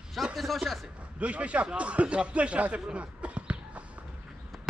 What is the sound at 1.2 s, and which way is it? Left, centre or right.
Speech, right.